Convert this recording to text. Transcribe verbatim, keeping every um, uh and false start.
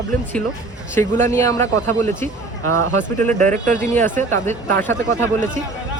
Problem ছিল সেগুলো নিয়ে আমরা কথা বলেছি। হসপিটালের ডাইরেক্টর যিনি আছে তাদের তার সাথে কথা বলেছি।